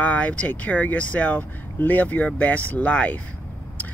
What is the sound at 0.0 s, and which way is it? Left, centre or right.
Speech, left.